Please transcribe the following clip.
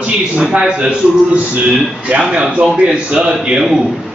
计时开始的速度是10，2秒钟变12.5。